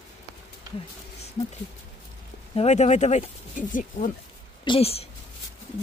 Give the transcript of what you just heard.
Давай, смотри. Давай, давай, давай. Иди, вон, лезь.